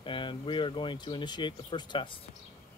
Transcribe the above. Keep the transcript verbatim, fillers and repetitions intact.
And we are going to initiate the first test.